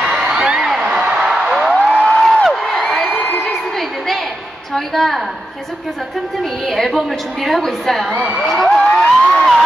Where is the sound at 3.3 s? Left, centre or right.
Centre.